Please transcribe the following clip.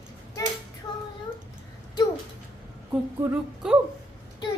Kukuruku.